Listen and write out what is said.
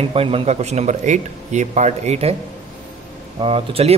9.1 का question number 8, ये part 8 है। तो चलिए।